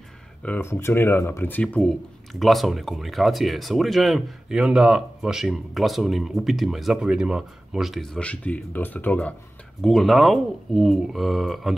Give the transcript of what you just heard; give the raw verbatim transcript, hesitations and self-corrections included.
E, funkcionira na principu glasovne komunikacije sa uređajem i onda vašim glasovnim upitima i zapovjedima možete izvršiti dosta toga. Google Now u e,